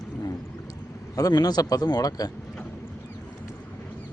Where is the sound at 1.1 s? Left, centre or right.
Left.